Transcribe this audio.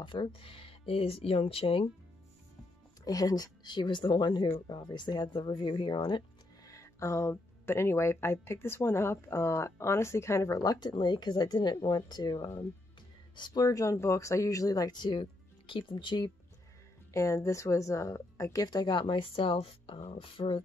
Author is Jung Chang, and she was the one who obviously had the review here on it. But anyway, I picked this one up, honestly kind of reluctantly, because I didn't want to splurge on books. I usually like to keep them cheap, and this was a gift I got myself for